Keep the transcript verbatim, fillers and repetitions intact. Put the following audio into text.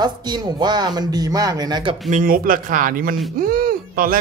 Touch screen ผมว่ามันดีมากเลยนะ กับในงบราคานี้มันอืมตอนแรก